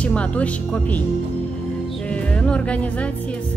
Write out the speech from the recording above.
Și maturi și copii. În organizație.